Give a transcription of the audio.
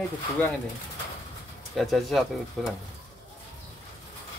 Dibuang ini. Udah jadi satu bulan.